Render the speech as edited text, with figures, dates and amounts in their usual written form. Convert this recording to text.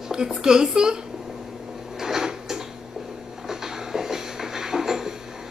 It's Gacy?